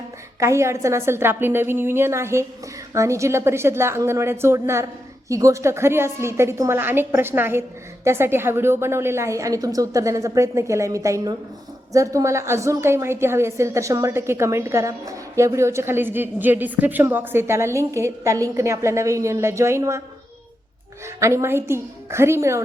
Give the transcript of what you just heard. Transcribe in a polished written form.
काही अडचण असेल तर आपली नवीन युनियन आहे आणि जिल्हा परिषदला अंगणवाड्या जोडणार ही गोष्ट खरी असली तरी तुम्हाला अनेक प्रश्न आहेत, त्यासाठी हा व्हिडिओ बनवलेला आहे आणि तुमचं उत्तर देण्याचा प्रयत्न केला आहे मी ताईंनो. जर तुम्हाला अजून काही माहिती हवी असेल तर 100% कमेंट करा. या व्हिडिओच्या खाली जे डिस्क्रिप्शन बॉक्स आहे त्याला लिंक आहे, त्या लिंकने आपल्या नव्या युनियनला जॉईन व्हा आणि माहिती खरी मिळवणार.